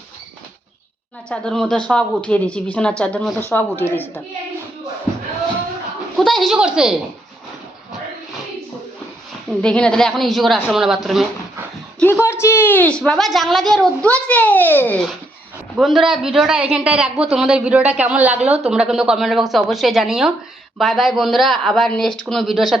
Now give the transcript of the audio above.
বিছানার চাদর মধ্যে সব উঠিয়ে দিয়েছি, বিছানার চাদর মধ্যে সব উঠিয়ে দিয়েছি। তা কোথায় হিসু করছে দেখি না, তাহলে এখন হিসু করে আসলো না বাথরুমে। কি করছিস বাবা? জানলা দিয়ে রোদ্দু আছে। বন্ধুরা, ভিডিওটা এখানটায় রাখবো। তোমাদের ভিডিওটা কেমন লাগলো তোমরা কিন্তু কমেন্ট বক্সে অবশ্যই জানিও। বাই বাই বন্ধুরা, আবার নেক্সট কোনো ভিডিওর সাথে।